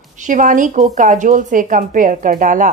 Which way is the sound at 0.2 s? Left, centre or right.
Right.